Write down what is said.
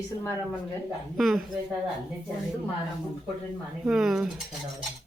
ಬಿಸಿಲು ಮಾರಮ್ಮನ್ಗೆ ಒಂದು ಮಾರಮ್ಮನ್ ಕೊಟ್ರೆ ಮನೆ.